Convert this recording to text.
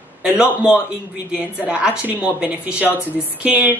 A lot more ingredients that are actually more beneficial to the skin.